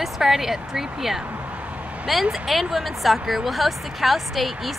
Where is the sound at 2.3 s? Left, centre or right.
Centre.